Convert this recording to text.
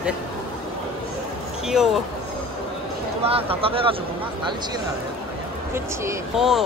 네. 귀여워. 막 답답해가지고 막 난리치기는 아니야? 그치.